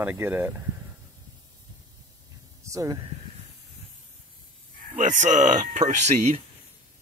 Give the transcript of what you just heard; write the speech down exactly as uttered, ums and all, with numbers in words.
To get at. So let's uh proceed.